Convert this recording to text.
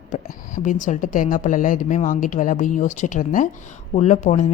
அப்படின்னு சொல்லிட்டு தேங்காய் பாலெல்லாம் எதுவுமே வாங்கிட்டு வரல அப்படின்னு யோசிச்சுட்டு இருந்தேன். உள்ளே போனதுமே.